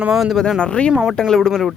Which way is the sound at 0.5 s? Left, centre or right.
Centre.